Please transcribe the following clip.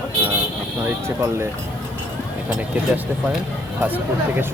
আপনারা ইচ্ছে করলে এখানে খেতে আসতে পারেন। ফাস্টফুড থেকে।